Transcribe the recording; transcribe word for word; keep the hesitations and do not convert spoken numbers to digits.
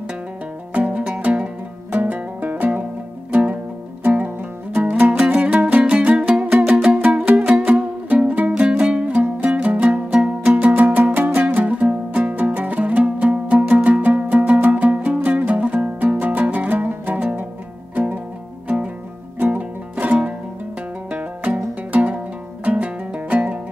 (no speech)